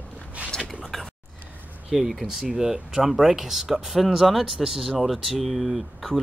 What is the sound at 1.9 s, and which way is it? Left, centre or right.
Speech, centre.